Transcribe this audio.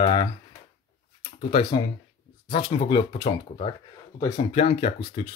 Tutaj są, zacznę w ogóle od początku, tak? Tutaj są pianki akustyczne.